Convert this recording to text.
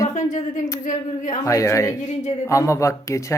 Bakınca dedim güzel görünüyor ama içine Hayır, hayır. girince dedim. Ama bak geçen